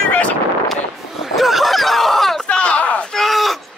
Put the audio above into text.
The fuck off! Stop! Stop!